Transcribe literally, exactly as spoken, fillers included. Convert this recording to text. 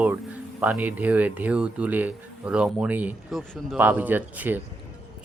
পানির ঢেউয়ে ঢেউ তুলে রমণী খুব সুন্দর। পা ভিজাচ্ছে।